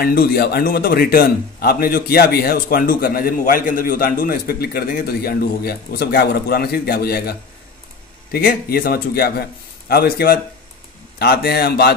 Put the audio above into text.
Undo दिया, undo मतलब return, आपने जो किया भी है उसको अंडू करना है। जब मोबाइल के अंदर भी होता है अंडू ना, इस पर क्लिक कर देंगे तो देखिए अंडू हो गया, वो सब गायब हो रहा है, पुराना चीज़ गायब हो जाएगा। ठीक है, ये समझ चुके आप हैं। अब इसके बाद आते हैं हम बात।